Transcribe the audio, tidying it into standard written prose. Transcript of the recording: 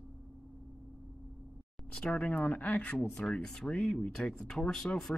Starting on actual 33, we take the torso for